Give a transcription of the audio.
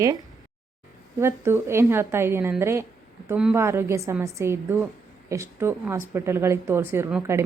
ಇವತ್ತು ಏನು ಹೇಳ್ತಾ ಇದ್ದೀನಂದರೆ, ತುಂಬ ಆರೋಗ್ಯ ಸಮಸ್ಯೆ ಇದ್ದು ಎಷ್ಟು ಹಾಸ್ಪಿಟಲ್ಗಳಿಗೆ ತೋರಿಸಿದ್ರು ಕಡಿಮೆ.